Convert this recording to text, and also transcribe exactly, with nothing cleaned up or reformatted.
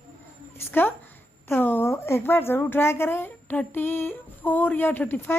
इसका। तो एक बार ज़रूर ट्राई करें। थर्टी फोर या थर्टी फाइव।